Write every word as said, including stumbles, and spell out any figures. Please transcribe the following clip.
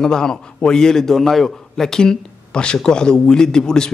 Sanadahano waa yeeli doonaayo, laakiin Barca kooxda weli dib u dhis.